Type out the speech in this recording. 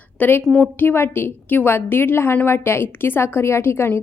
तर एक मोठी वाटी किंवा 1.5 लहान वाट्या इतकी साखर या ठिकाणी.